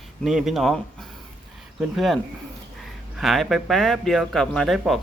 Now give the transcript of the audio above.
นี่พี่น้อง เพื่อนๆ หายไปแป๊บเดียวกลับมาได้ปลอก